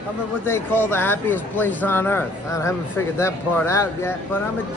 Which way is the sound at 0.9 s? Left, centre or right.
Centre.